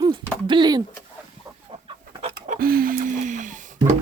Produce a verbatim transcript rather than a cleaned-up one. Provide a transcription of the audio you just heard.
Блін.